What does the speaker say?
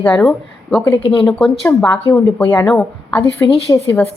గారు, ఒకరికి నేను కొంచెం బాకీ ఉండిపోయాను, అది ఫినిష్ చేసి వస్తాను.